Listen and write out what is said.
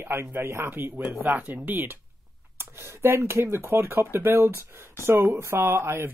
I'm very happy with that indeed. Then came the quadcopter builds. So far I have